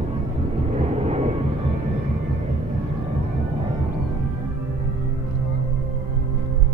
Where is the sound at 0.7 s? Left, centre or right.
Centre.